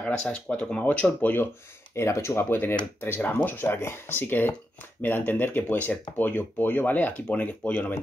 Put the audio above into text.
Grasa es 4,8, el pollo, la pechuga puede tener 3 gramos, o sea que sí que me da a entender que puede ser pollo, pollo, ¿vale? Aquí pone que es pollo.